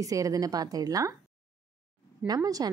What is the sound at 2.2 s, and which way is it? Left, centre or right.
Speech, right.